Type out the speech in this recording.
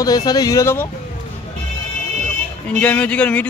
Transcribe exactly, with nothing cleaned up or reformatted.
তো এর সাথে জুড়ে দেবো ইন্ডিয়া মিউজিকের মিট।